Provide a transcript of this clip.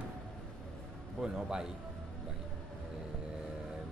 Bueno, bai.